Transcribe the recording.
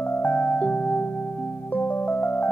(no speech)